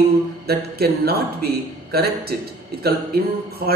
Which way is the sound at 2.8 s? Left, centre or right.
Right.